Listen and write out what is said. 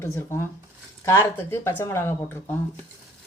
வச்சுருக்கோம். காரத்துக்கு பச்சை மிளகா போட்டிருக்கோம்.